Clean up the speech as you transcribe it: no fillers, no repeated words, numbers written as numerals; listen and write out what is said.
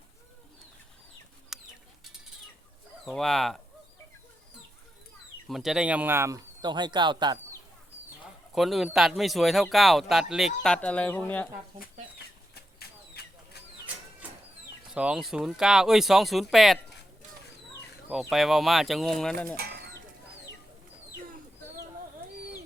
เพราะว่า มันจะได้งามๆ ต้องให้ก้าวตัด คนอื่นตัดไม่สวยเท่าก้าวตัดเหล็กตัดอะไรพวกเนี้ย209เอ้ย208บอกไปเว่ามาจะงงแล้วนะเนี่ย